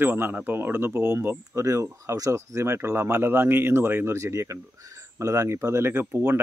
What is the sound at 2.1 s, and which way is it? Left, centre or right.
Speech, right.